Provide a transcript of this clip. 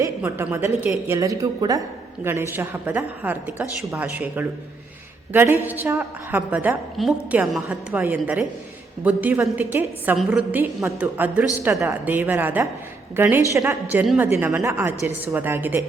ಮೊಟ್ಟ ಮೊದಲಿಗೆ ಎಲ್ಲರಿಗೂ ಕೂಡ ಗಣೇಶ ಹಬ್ಬದ ಹಾರ್ದಿಕ ಶುಭಾಶಯಗಳು. ಗಣೇಶ ಹಬ್ಬದ ಮುಖ್ಯ ಮಹತ್ವ ಎಂದರೆ ಬುದ್ಧಿವಂತಿಕೆ, ಸಮೃದ್ಧಿ ಮತ್ತು ಅದೃಷ್ಟದ ದೇವರಾದ ಗಣೇಶನ ಜನ್ಮದಿನವನ್ನು ಆಚರಿಸುವುದಾಗಿದೆ.